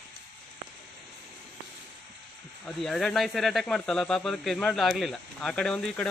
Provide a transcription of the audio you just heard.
ಅದು ಎರಡೆರಡು ನಾಯಿ ಸೇರಿ ಅಟ್ಯಾಕ್ ಮಾಡ್ತಲ್ಲ ಪಾಪ, ಅದಕ್ಕೆ ಇದು ಮಾಡ್ಲಿ ಆಗಲಿಲ್ಲ. ಆ ಕಡೆ ಒಂದು, ಈ ಕಡೆ.